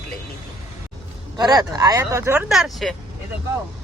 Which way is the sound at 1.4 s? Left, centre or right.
Centre.